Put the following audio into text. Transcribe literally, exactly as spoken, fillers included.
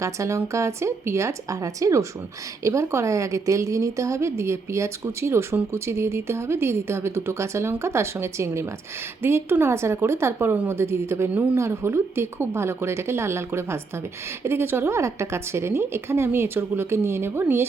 কাঁচা লঙ্কা আছে, পেঁয়াজ আর আছে রসুন। এবার কড়াইয়ে আগে তেল দিয়ে নিতে হবে, দিয়ে পেঁয়াজ কুচি, রসুন কুচি দিয়ে দিতে হবে, দিয়ে দিতে হবে দুটো কাঁচা লঙ্কা, তার সঙ্গে চিংড়ি মাছ দিয়ে একটু নাড়াচাড়া করে তারপর ওর মধ্যে দিয়ে দিতে হবে নুন আর হলুদ, দিয়ে খুব ভালো করে এটাকে লাল লাল করে ভাজতে হবে। এদিকে চলো আর একটা কাজ সেরে নিই। এখানে আমি এঁচোড়গুলোকে নিয়ে নেব, নিয়ে।